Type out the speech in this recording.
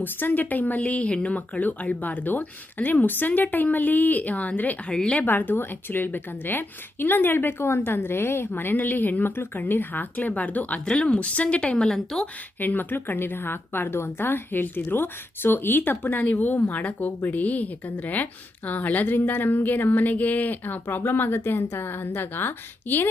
ಮುಸ್ಸಂಜೆ ಟೈಮಲ್ಲಿ ಹೆಣ್ಣು ಮಕ್ಕಳು ಅಳಬಾರ್ದು. ಅಂದರೆ ಮುಸ್ಸಂಜೆ ಟೈಮಲ್ಲಿ ಅಂದರೆ ಅಳ್ಳೇಬಾರ್ದು ಆ್ಯಕ್ಚುಲಿ ಹೇಳ್ಬೇಕಂದ್ರೆ. ಇನ್ನೊಂದು ಹೇಳಬೇಕು ಅಂತಂದರೆ, ಮನೆಯಲ್ಲಿ ಹೆಣ್ಮಕ್ಳು ಕಣ್ಣೀರು ಹಾಕಲೇಬಾರ್ದು. ಅದರಲ್ಲೂ ಮುಸ್ಸಂಜೆ ಟೈಮಲ್ಲಂತೂ ಹೆಣ್ಮಕ್ಳು ಕಣ್ಣೀರು ಹಾಕಬಾರ್ದು ಅಂತ ಹೇಳ್ತಿದ್ರು. ಸೊ ಈ ತಪ್ಪನ್ನ ನೀವು ಮಾಡೋಕ್ಕೆ ಹೋಗ್ಬೇಡಿ. ಯಾಕಂದರೆ ಅಳೋದ್ರಿಂದ ನಮಗೆ ನಮ್ಮ ಮನೆಗೆ ಪ್ರಾಬ್ಲಮ್ ಆಗುತ್ತೆ ಅಂತ ಅಂದಾಗ ಏನೇ.